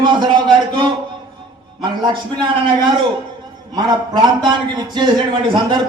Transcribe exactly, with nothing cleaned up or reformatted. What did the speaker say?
శ్రీనివాసరావు గారితో మన లక్ష్మీనారాయణ గారు మన ప్రాంతానికి విచ్చేసినటువంటి సందర్భం.